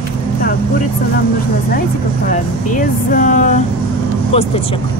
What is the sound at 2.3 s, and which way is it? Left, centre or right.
Speech, left.